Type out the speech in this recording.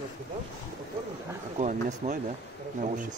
Какой он мясной, да? На ощупь.